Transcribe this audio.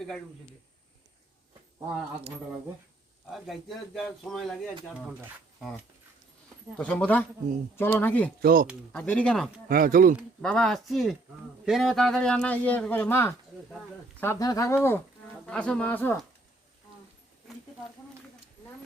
গাড়ি উঠেছে। আধ ঘন্টা লাগবে। আর যাইতে যা সময় লাগে আর 4 ঘন্টা। হ্যাঁ, তো শম্ভুদা চলো নাকি? চলো। আর দেরি কেন? হ্যাঁ চলুন। বাবা আসছি, খেয়ে নেবে তাড়াতাড়ি রান্না ইয়ে করে। মা সাবধানে থাকবে গো। আসো মা আসো।